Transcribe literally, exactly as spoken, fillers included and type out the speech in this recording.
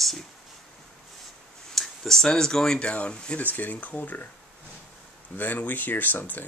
See. The sun is going down. It is getting colder. Then we hear something.